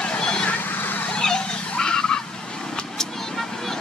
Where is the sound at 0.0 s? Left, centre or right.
Left.